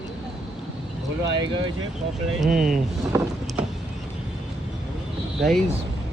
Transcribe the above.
ભોલો આવી ગયો છે પોપ લઈ. ગાઈઝ.